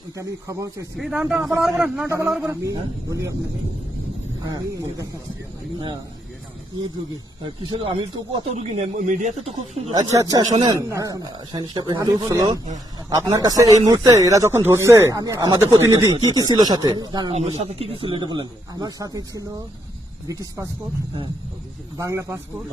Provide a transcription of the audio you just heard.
এটা আমি ক্ষমাও চাইছি। নামটা বলা বলেন, নামটা বলা বলেন। আমি বলি আপনাকে, আমি এই যে দেখাচ্ছি, আমি ইয়ে রোগী। কিসের? আমি তো কত রুগী নেই, মিডিয়াতে তো খুব সুন্দর। আচ্ছা, শোনেন শাহিন সাহেব, একটু স্লো। আপনার কাছে এই মুহূর্তে এরা যখন ধরছে আমাদের প্রতিনিধি, কি কি ছিল সাথে? আমার সাথে কি কি ছিল এটা বলেন। আমার সাথে ছিল British passport, Bangla passport.